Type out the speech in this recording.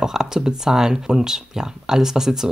auch abzubezahlen. Und ja, alles, was jetzt so